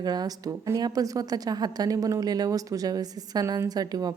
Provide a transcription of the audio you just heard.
असतो आणि आपण स्वतःच्या हाताने बनवलेल्या वस्तू ज्यावेळेस सणांसाठी.